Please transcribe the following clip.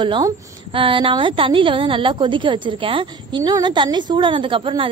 நான் வந்து தண்ணியில் வந்து நல்லா கொதிக்க வச்சுருக்கேன். இன்னொன்று தண்ணி சூடானதுக்கப்புறம் நான்.